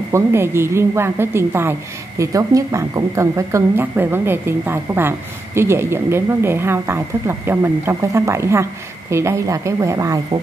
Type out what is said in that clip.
Vấn đề gì liên quan tới tiền tài thì tốt nhất bạn cũng cần phải cân nhắc về vấn đề tiền tài của bạn, chứ dễ dẫn đến vấn đề hao tài thất lộc cho mình trong cái tháng 7 ha. Thì đây là cái quẻ bài của.